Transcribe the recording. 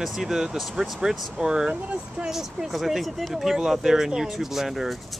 See the spritz spritz or? I'm gonna try the spritz. Because I think the people out there in YouTube land are.